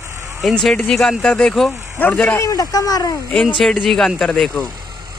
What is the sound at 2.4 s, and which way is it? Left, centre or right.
Speech, left.